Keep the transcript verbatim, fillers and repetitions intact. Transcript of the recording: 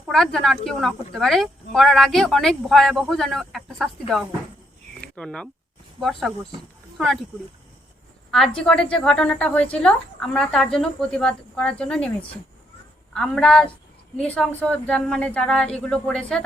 অপরাধ যেন আর কেউ না করতে পারে, করার আগে অনেক ভয়াবহ যেন একটা শাস্তি দেওয়া হোক। তোর নাম? বর্ষা ঘোষ, সোনাটিকুড়ি। আরজিকরের যে ঘটনাটা হয়েছিল, আমরা তার জন্য প্রতিবাদ করার জন্য নেমেছি। আমরা নৃশংস যা- মানে যারা এগুলো করেছে।